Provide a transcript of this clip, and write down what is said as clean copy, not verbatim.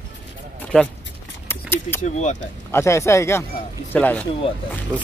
चल। इसके पीछे वो आता है। अच्छा ऐसा है क्या? हाँ, इसके पीछे वो आता है।